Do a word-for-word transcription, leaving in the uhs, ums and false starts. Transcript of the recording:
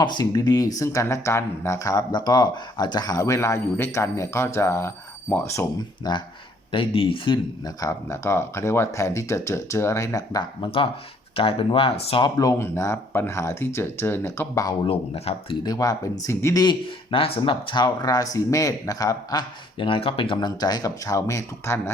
อบสิ่งดีๆ ซึ่งกันและกันนะครับ แล้วก็อาจจะหาเวลาอยู่ด้วยกันเนี่ยก็จะเหมาะสมนะได้ดีขึ้นนะครับนะก็เขาเรียกว่าแทนที่จะเจอเจออะไรหนักๆมันก็กลายเป็นว่าซอฟลงนะปัญหาที่เจอเจอเนี่ยก็เบาลงนะครับ ถือได้ว่าเป็นสิ่งที่ดีนะสำหรับชาวราศีเมษนะครับอ่ะยังไงก็เป็นกำลังใจให้กับชาวเมษทุกท่านนะ